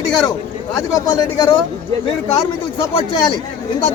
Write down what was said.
రెడ్డి గారు, రాజగోపాల్ రెడ్డి గారు, మీరు కార్మికులకు సపోర్ట్ చేయాలి. ఇంత.